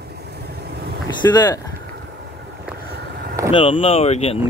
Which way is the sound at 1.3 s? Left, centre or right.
Centre.